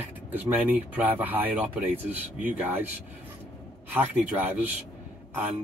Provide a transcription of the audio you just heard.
As many private hire operators, you guys, Hackney drivers, and